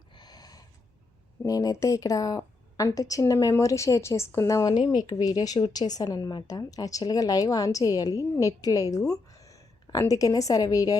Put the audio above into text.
నేనైతే ఇక్కడ అంటే చిన్న మెమొరీ షేర్ చేసుకుందామని మీకు వీడియో షూట్ చేశాను అనమాట. యాక్చువల్గా లైవ్ ఆన్ చేయాలి, నెట్ లేదు, అందుకనే సరే వీడియో.